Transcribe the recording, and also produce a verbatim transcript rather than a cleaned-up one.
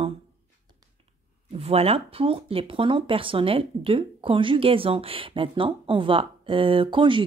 Voilà pour les pronoms personnels de conjugaison. Maintenant, on va euh, conjuguer.